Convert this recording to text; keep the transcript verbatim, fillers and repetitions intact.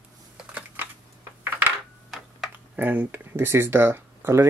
And this is the coloring.